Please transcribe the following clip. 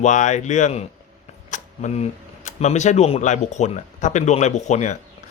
วายเรื่อง มันไม่ใช่ดวงรายบุคคลอะถ้าเป็นดวงรายบุคคลเนี่ย